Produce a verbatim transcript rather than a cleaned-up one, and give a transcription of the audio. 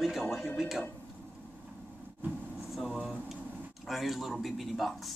We go, here we go. So, uh, alright, here's a little B B D box.